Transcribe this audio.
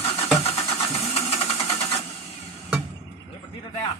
Ini peti dah ya.